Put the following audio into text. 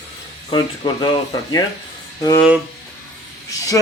Kończy kurde ostatnie.